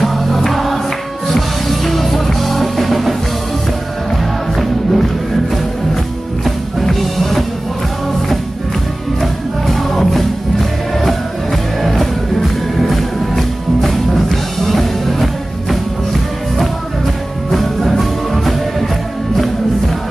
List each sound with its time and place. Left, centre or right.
0.0 s music: centre
4.6 s music: centre
6.4 s music: centre
9.2 s music: centre